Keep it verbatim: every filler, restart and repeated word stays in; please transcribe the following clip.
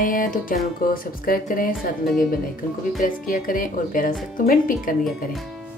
नए हैं तो चैनल को सब्सक्राइब करें, साथ लगे बेल आइकन को भी प्रेस किया करें और प्यारा सा कमेंट भी कर दिया करें।